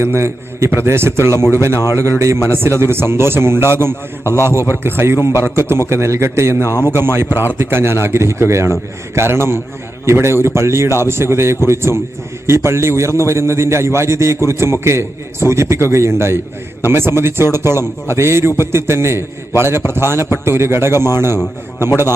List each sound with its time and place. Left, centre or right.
0.0 s a man's voice: right
4.2 s a man's voice: left
4.7 s a man's voice: right